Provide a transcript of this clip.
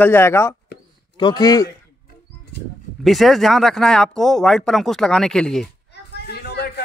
जाएगा, क्योंकि विशेष ध्यान रखना है आपको वाइट पर अंकुश लगाने के लिए।